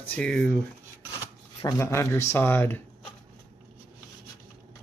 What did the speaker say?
To, from the underside.